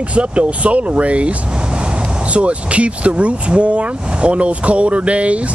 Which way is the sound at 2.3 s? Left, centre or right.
Right.